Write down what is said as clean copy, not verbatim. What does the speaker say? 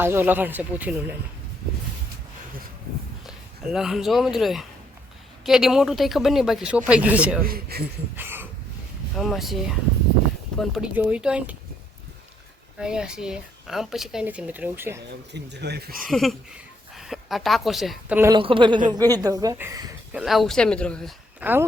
આ જો લહણ છે પૂથીનું ને લહણ જો મિત્રો, કેદી મોટું થઈ ખબર નહીં, બાકી સોફાઈ ગયું છે હવે. આમાં છે, ફોન પડી ગયો હોય તો અહીંથી. અહીંયા છે, આમ પછી કાંઈ નથી મિત્રો, એવું છે. આ ટાકો છે, તમને ન ખબર હોય તો કહી દઉં કે આવું છે મિત્રો. આવું.